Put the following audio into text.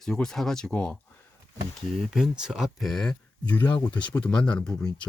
그래서 이걸 사가지고 이게 벤츠 앞에 유리하고 대시보드 만나는 부분 있죠.